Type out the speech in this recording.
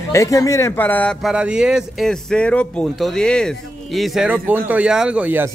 Es que miren, para 10 es 0.10 y 0 punto y algo y así.